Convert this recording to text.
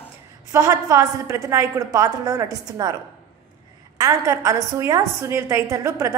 ఫహద్ ఫాజిల్ ప్రతినాయకుడు పాత్రలో నటిస్తున్నారు. యాంకర్ అనసూయ, సునీల్ తదితరులు ప్రధాన.